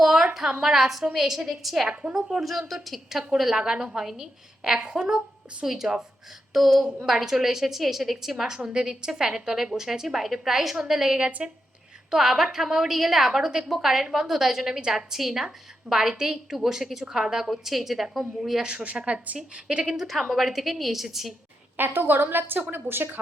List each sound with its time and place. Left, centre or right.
0.0 s a sound: centre
0.6 s a woman's voice: centre
1.9 s a woman's voice: right
2.1 s a woman's voice: centre
2.4 s a woman's voice: centre
3.5 s a woman's voice: centre
8.5 s a woman's voice: centre
11.2 s a woman's voice: right
12.1 s a woman's voice: centre
18.6 s a woman's voice: right
20.0 s a woman's voice: centre
21.8 s a woman's voice: right